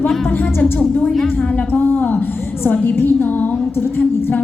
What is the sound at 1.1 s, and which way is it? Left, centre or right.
Speech, centre.